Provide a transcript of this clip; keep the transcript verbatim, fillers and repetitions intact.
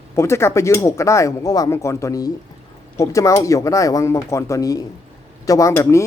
ผมจะกลับไปยืนหกก็ได้ ผมก็วางมังกรตัวนี้ ผมจะมาเอาเอี่ยวก็ได้วางมังกรตัวนี้ จะวางแบบนี้